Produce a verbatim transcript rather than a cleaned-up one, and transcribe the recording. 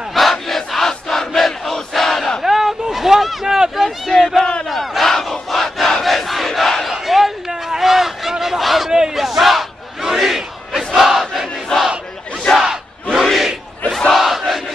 مجلس عسكر ملح وسالة، راموا اخواتنا في الزبالة، راموا اخواتنا في الزبالة. قلنا عيش كرامة حرية. الشعب يريد إسقاط النظام، الشعب يريد إسقاط.